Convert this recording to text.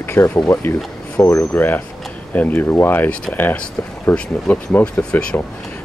Careful what you photograph, and you're wise to ask the person that looks most official.